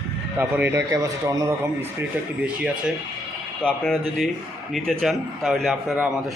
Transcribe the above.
তারপরে এটার ক্যাপাসিটি অন্যরকম, স্পিডটা একটু বেশি আছে। তো আপনারা যদি নিতে চান তাহলে আপনারা আমাদের।